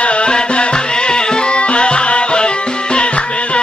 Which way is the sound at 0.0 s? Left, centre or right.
Left.